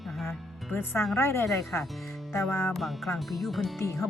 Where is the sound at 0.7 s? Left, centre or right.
Left.